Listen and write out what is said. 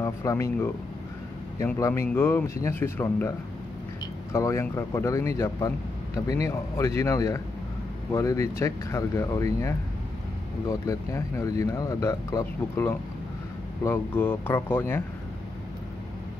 Flamingo. Yang Flamingo mesinnya Swiss Ronda. Kalau yang Crocodile ini Japan, tapi ini original ya. Boleh dicek harga orinya, harga outletnya. Ini original, ada clubs buku logo krokonya.